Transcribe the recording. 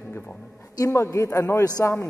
Gewonnen. Immer geht ein neues Samen.